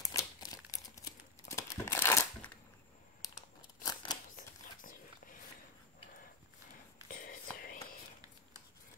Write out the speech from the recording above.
2, 3.